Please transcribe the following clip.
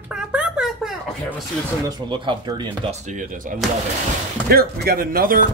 Okay, let's see what's in this one. Look how dirty and dusty it is. I love it. Here, we got another